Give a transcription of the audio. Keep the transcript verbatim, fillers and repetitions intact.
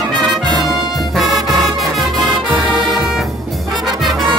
(no speech)